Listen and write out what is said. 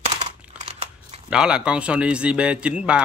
Đó là con Sony JB93.